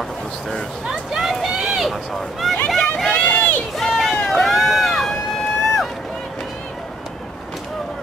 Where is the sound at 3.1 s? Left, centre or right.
Left.